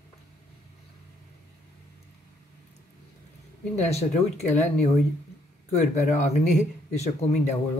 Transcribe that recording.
Minden esetre úgy kell enni, hogy körbe rágni, és akkor mindenhol.